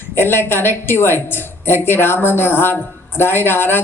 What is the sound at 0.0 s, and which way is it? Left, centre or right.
A woman's voice, left.